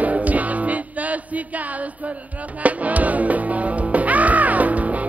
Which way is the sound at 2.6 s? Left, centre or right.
Right.